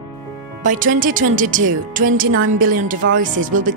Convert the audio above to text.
By 2022, 29 billion devices will be